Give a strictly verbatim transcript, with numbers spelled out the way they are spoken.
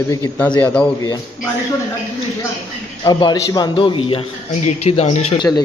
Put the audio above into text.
भी कितना ज़्यादा हो गया। बारिश होने लगी। अब बारिश बंद हो गई है। अंगीठी दानिश चले।